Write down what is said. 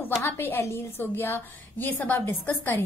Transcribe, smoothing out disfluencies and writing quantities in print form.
वहां पे एलील्स हो गया, ये सब आप डिस्कस करें।